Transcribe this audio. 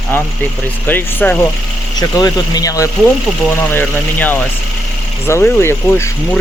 Антифриз. Скоріш всього, що коли тут міняли помпу, бо вона, мабуть, мінялась, залили якоюсь.